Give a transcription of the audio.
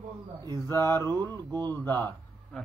Ijarul Goldar.